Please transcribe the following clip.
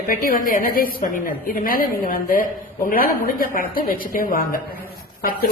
பெட்டி வந்து எனர்ஜைஸ் பண்ணினது. இது மேல நீங்க வந்து உங்களால முடிஞ்ச பணத்தை வச்சுட்டே வாங்க. 10.